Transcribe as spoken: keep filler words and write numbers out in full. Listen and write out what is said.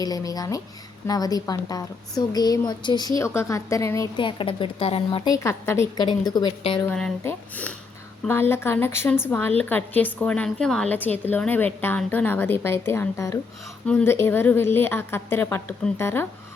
చేయలేము కానీ నవదీప్ అంటారు. సో గేమ్ వచ్చేసి ఒక కత్తెరనైతే అక్కడ పెడతారనమాట. ఈ కత్తెర ఇక్కడ ఎందుకు పెట్టారు అని అంటే వాళ్ళ కనెక్షన్స్ వాళ్ళు కట్ చేసుకోవడానికి వాళ్ళ చేతిలోనే పెట్టా అంటూ నవదీప్ అయితే అంటారు. ముందు ఎవరు వెళ్ళి ఆ కత్తెర పట్టుకుంటారో.